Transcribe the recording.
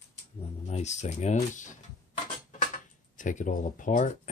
And then the nice thing is, take it all apart.